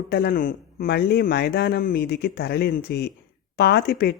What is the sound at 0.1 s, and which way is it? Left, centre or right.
Speech, left.